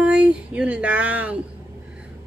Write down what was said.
Yun lang.